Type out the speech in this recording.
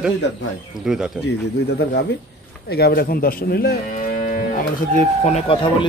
দুই দাঁত ভাই। দুই দাঁতে। জি জি, দুই দাঁতের গাভী। এই গাভীর এখন দর্শক নিলে আমার সাথে ফোনে কথা বলে।